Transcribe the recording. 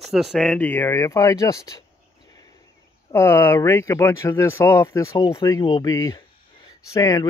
It's the sandy area. If I just rake a bunch of this off, this whole thing will be sand.